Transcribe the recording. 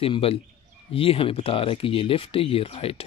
Symbol ये हमें बता रहा है कि ये लेफ़्ट है, ये राइट है।